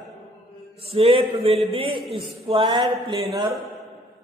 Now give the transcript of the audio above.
Shape will be square planar.